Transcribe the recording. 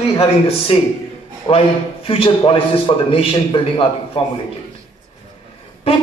Having a say while future policies for the nation building are being formulated.